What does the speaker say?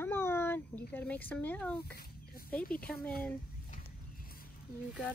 Come on, you gotta make some milk. Got a baby coming. You got.